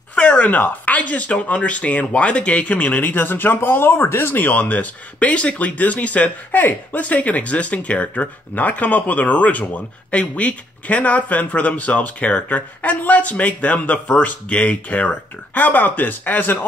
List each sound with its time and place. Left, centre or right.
0.1 s speech: left